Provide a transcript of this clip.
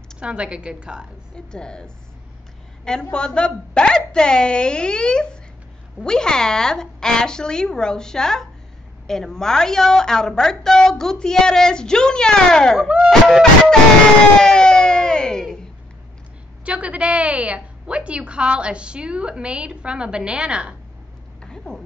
Sounds like a good cause. It does. And for the birthdays, we have Ashley Rocha and Mario Alberto Gutierrez Jr. Happy birthday! Joke of the day. What do you call a shoe made from a banana? I don't